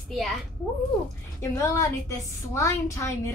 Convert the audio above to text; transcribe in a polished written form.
Uhu. Ja me ollaan nyt Slime Time.